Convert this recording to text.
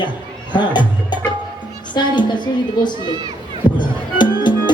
हा. सारिका सुजित भोसले.